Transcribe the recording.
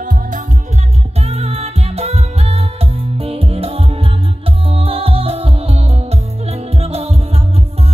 នងក្លិនផ្កាអ្នកបងអើយពេលរំលំធក្លិនក្រអូបសព។